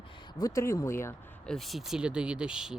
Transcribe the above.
витримує всі ці льодові дощі.